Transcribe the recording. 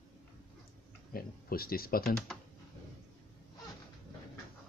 And push this button.